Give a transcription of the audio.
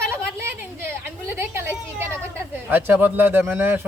বদলাই দিন যে আমি বলে দেখা লাইছি কেন কইতাছে। আচ্ছা বদলাই দে, মানে।